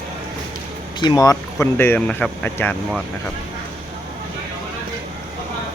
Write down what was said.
พี่มอสคนเดิมนะครับ อาจารย์มอสนะครับ